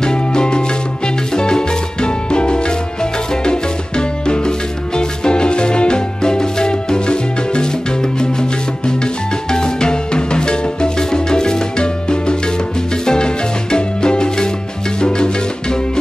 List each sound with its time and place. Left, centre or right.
0.0 s music: left